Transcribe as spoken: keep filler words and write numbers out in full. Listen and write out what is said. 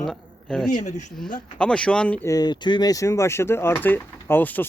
Evet. Yeni yeme düştü bunlar. Ama şu an e, tüy mevsimi başladı. Artı Ağustos.